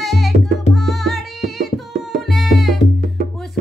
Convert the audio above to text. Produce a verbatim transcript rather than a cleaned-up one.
एक भारी तूने। उस।